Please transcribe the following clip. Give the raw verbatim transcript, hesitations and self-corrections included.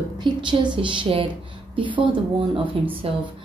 The pictures he shared before the one of himself.